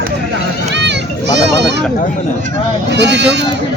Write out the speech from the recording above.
कोणती?